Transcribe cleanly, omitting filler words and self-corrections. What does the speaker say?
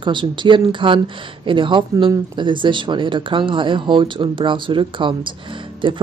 Konzentrieren kann, in der Hoffnung, dass sie sich von ihrer Krankheit erholt und bald zurückkommt. Der